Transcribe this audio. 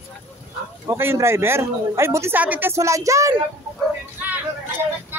Okay yung driver. Ay, buti sa Ate Tess, wala dyan.